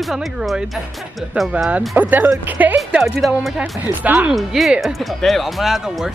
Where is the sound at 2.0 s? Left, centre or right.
Right.